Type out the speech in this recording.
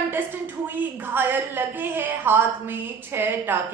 Contestant हुई घायल, लगे हैं हाथ में 6 टाके।